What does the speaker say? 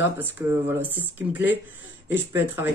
Parce que voilà, c'est ce qui me plaît. Et je peux être avec.